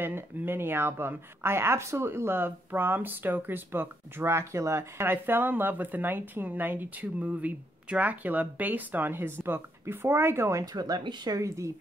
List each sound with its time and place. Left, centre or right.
0.0 s speech: right
10.6 s speech: right
11.4 s a woman's voice: right